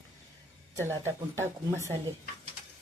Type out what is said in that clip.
चला, आता आपण टाकू मसाले.